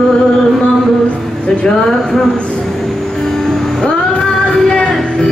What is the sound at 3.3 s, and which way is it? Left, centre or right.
Music, centre.